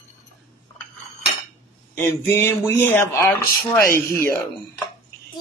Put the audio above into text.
And then we have our tray here.